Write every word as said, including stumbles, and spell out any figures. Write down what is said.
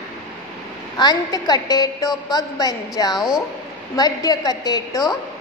अंत कटे तो पग बन जाऊं, मध्य कटे तो।